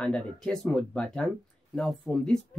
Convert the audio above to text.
Under the test mode button. Now from this